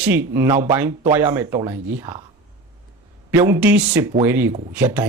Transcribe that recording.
ရှိနောက်ပိုင်းသွားရမယ့်တော်လှန်ရေးဟာ ပြုံးတီးစစ်ပွဲတွေကိုရပ်တန့်။